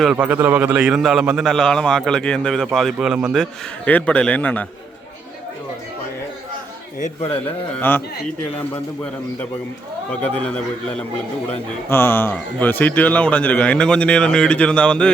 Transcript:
பக்கத்தில் பக்கத்தில் இருந்தாலும் வந்து நல்ல காலம் ஆட்களுக்கு எந்த வித பாதிப்புகளும் வந்து ஏற்படலை. என்னென்ன ஏற்படலை. சீட்டெல்லாம் வந்து வேற இந்த பக்கம் பக்கத்தில் இந்த வீட்டில் எல்லாம் விழுந்து உடைஞ்சு. இப்போ சீட்டுகள்லாம் உடைஞ்சிருக்கு. இன்னும் கொஞ்சம் நேரம் நீடிச்சிருந்தா வந்து.